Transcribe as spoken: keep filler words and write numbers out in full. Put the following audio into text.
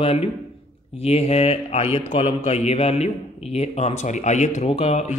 Value, ये है ith column का ये वैल्यू, ये I am sorry ith row का।